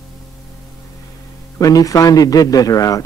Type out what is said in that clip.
When he finally did let her out,